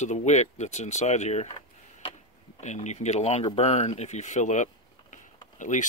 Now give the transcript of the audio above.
To the wick that's inside here, and you can get a longer burn if you fill it up at least.